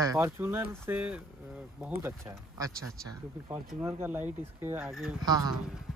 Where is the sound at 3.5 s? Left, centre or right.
Centre.